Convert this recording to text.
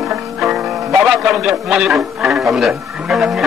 Baba Kamde kumalen don. Kamde.